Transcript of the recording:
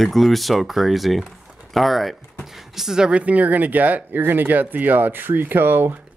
The glue's so crazy. All right, this is everything you're gonna get. You're gonna get the Treeko.